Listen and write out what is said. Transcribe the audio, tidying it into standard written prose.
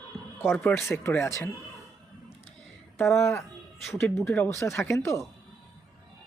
Corporate সেক্টরে আছেন, তারা সুটেড বুটেড অবস্থায় থাকেন তো।